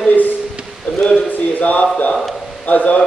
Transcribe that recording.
This emergency is over.